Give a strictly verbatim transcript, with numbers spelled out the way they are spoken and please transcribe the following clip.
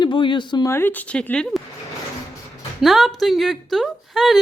Boyuyorsun mavi çiçekleri mi? Ne yaptın Göktuğ? Her